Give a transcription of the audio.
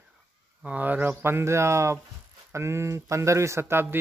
और 15वीं शताब्दी।